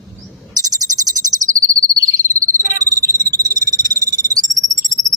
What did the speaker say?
(no speech)